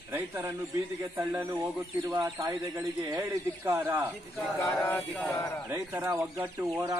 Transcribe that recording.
ರೈತರನ್ನು ಬೀದಿಗೆ ತಳ್ಳಲು ಹೋಗುತ್ತಿರುವ ಕಾಯ್ದೆಗಳಿಗೆ ಹೇಳಿ ಧಿಕ್ಕಾರ. ರೈತರ ಒಗ್ಗಟ್ಟು ಹೋರಾಟ.